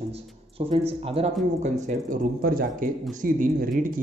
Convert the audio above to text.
So friends, अगर आपने वो कंसेप्ट रूम पर जाके उसी दिन रीड किया।